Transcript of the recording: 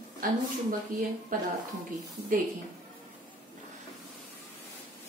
अनुचुंबकीय पदार्थों की। देखें।